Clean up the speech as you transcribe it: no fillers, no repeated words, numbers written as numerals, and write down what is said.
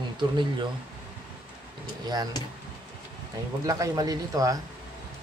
Tornilyo. Ayan. Okay, wag lang kayo malilito ha.